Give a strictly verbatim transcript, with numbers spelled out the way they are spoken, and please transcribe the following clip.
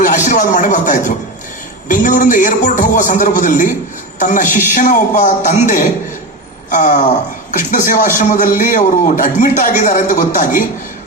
ಆಶೀರ್ವಾದ ಮಾಡಿ ಬರ್ತಾ ಇದ್ರು. ಬೆಂಗಳೂರಿಂದ ಏರ್ಪೋರ್ಟ್ ಹೋಗುವ ಸಂದರ್ಭದಲ್ಲಿ ತನ್ನ ಶಿಷ್ಯನ ಒಬ್ಬ ತಂದೆ ಆ, ಕೃಷ್ಣ ಸೇವಾಶ್ರಮದಲ್ಲಿ ಅವರು ಅಡ್ಮಿಟ್ ಆಗಿದ್ದಾರೆ ಅಂತ ಗೊತ್ತಾಗಿ.